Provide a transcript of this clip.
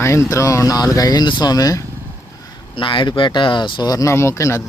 సాయంత్రం 4 అయింది స్వామి. నాయుడుపేట సువర్ణముఖి నది.